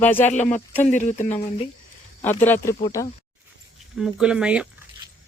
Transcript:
బజార్లో మొత్తం తిరుగుతున్నామండి అర్ధరాత్రి పూట. ముగ్గుల మయం.